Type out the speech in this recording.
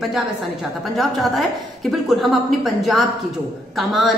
पंजाब ऐसा नहीं चाहता। पंजाब चाहता है कि बिल्कुल हम अपने पंजाब की जो कमान।